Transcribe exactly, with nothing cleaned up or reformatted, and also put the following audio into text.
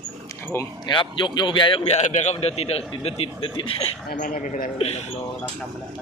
ครับผมนะครับยกยกเบียร์ยกเบียร์เดี๋ยวครับเดี๋ยวติดเดี๋ยวติดเดี๋ยวติดเดี๋ยวติด ไม่ไม่ไม่เป็นไรไม่เป็นไรเราเราทำมาแล้ว